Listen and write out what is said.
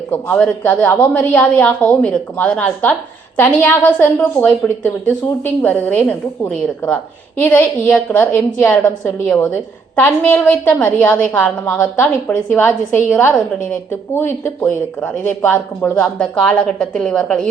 இருக்கும். அவருக்கு அது அவமரியாதையாகவும் இருக்கும். அதனால் தான் தனியாக சென்று புகைப்பிடித்துவிட்டு ஷூட்டிங் வருகிறேன் என்று கூறியிருக்கிறார். இதை இயக்குனர் எம்ஜிஆரிடம் சொல்லிய போது தன்மேல் வைத்த மரியாதை காரணமாகத்தான் இப்படி சிவாஜி செய்கிறார் என்று நினைத்து பூரித்து போயிருக்கிறார். இதை பார்க்கும் பொழுது அந்த காலகட்டத்தில் இவர்கள்